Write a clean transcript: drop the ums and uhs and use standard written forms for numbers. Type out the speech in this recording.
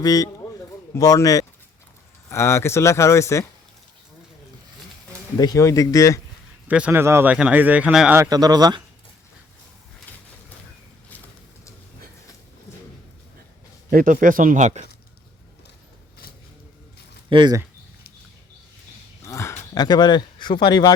বর্ণে কিছু লেখা রয়েছে। দেখি ওই দিক দিয়ে পেছনে যাওয়া যায় এখানে। এই যে এখানে আর একটা দরজা। এই তো পেছন ভাগ, এই যে একেবারে সুপারি বাগান।